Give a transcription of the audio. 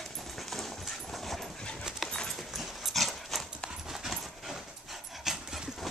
(no speech)